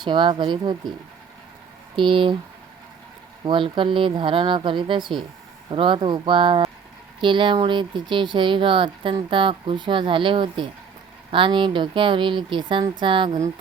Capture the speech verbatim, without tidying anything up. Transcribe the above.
सेवा करीत होती. ती वल्कले धारण करीत असे. व्रत उपवास केल्यामुळे तिचे शरीर अत्यंत कृश झाले होते आणि डोक्यावरील केसांचा गुंता.